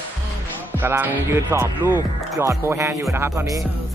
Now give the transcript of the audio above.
กำลังยืนสอบลูกหยอดโฟร์แฮนด์อยู่นะครับตอนนี้